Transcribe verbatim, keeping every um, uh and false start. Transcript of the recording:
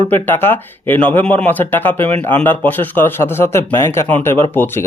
টাকা, এই নভেম্বর মাসের টাকা payment under process করার সাথে সাথে ব্যাংক অ্যাকাউন্টে এবার পৌঁছে।